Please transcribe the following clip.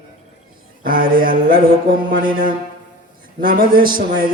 আরে আল্লাহর হুকুম মানি না, নামাজের সময়।